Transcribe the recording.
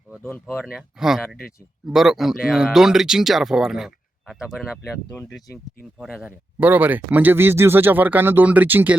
दोन फवारण्या, चार ड्रिचिंग. बरोबर, दोन ड्रिचिंग, चार फवारण्या. आतापर्यंत आपल्या दोन ड्रिचिंग, तीन फवारण्या झाल्या. बरोबर आहे. म्हणजे 20 दिवसाच्या फरकानं दोन ड्रिचिंग केल्या.